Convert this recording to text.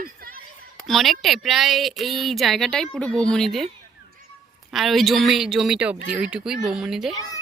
অনেকটাই প্রায় এই জায়গাটাই পুরো বৌমনিদের, আর ওই জমিটা অবধি ওইটুকুই বৌমনিদের।